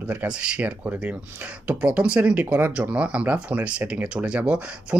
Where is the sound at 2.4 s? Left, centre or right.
Right.